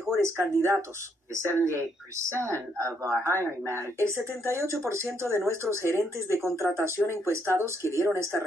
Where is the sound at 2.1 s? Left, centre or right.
Right.